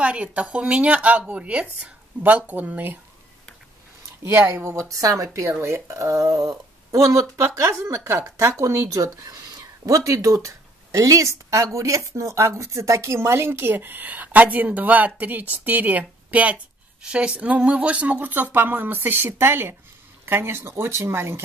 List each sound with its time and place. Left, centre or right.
0.0 s a woman's voice: centre
4.2 s a woman's voice: right